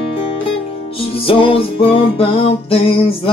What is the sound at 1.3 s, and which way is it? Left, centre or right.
Music, left.